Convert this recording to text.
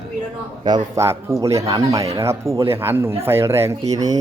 ก็ฝากผู้บริหารใหม่นะครับ ผู้บริหารหนุ่มไฟแรงปีนี้